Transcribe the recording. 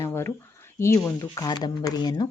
ಅವರು ಈ ಒಂದು ಕಾದಂಬರಿಯನ್ನು.